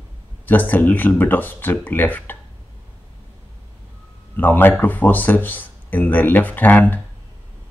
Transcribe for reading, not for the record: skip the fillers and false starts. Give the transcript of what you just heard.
Just a little bit of strip left. Now microforceps in the left hand.